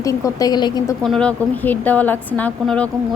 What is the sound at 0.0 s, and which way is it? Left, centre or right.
Speech, centre.